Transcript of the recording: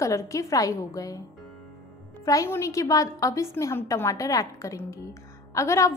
Colour के fry हो गए। फ्राई होने के बाद अब इसमें हम टमाटर ऐड करेंगे। अगर आप